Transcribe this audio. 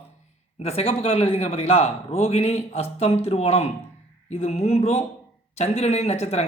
இந்த சிகப்பு கலரில் எழுதிங்க பார்த்தீங்களா, ரோகிணி, அஸ்தம், திருவோணம், இது மூன்றும் சந்திரனின் நட்சத்திரங்கள்.